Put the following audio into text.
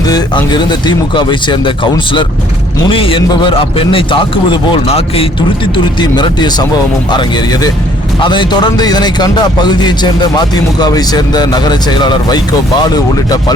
அங்கிருந்த திமுகவை சேர்ந்த கவுன்சிலர் முனி என்பவர் அப்பெண்ணை தாக்குவது போல் நாக்கை துருத்தி துருத்தி மிரட்டிய சம்பவமும் அரங்கேறியது. அதனைத் தொடர்ந்து இதனை கண்ட அப்பகுதியைச் சேர்ந்த மதிமுகவை சேர்ந்த நகர செயலாளர் வைகோ பாலு உள்ளிட்ட